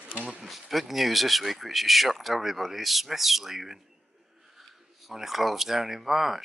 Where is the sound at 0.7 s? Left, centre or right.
Centre.